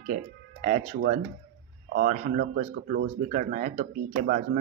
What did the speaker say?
ठीक है, H1, और हम लोग को इसको क्लोज भी करना है, तो P के बाजू में।